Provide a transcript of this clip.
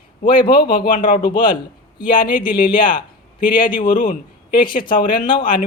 वैभव भगवानराव डुबल याने दिलेल्या फिर्यादीवरून 194 आणि.